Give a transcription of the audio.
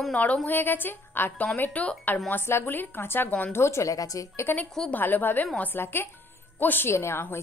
নরম হয়ে গেছে আর টমেটো আর মশলাগুলির কাঁচা গন্ধও চলে গেছে। এখানে খুব ভালোভাবে মশলাকে কষিয়ে নেওয়া হয়েছে।